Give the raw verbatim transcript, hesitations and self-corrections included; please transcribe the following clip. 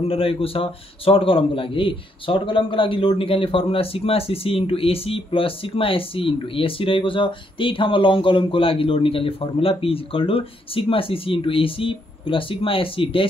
रहेको छ सर्ट कलमको लागि है। सर्ट कलमको लागि लोड निकाल्ने formula sigma C C into A C plus sigma S C into A S C रहेको छ। त्यही ठाउँमा लङ कलमको लागि लोड निकाल्ने formula P equal to sigma C C into A C plus sigma S C dash।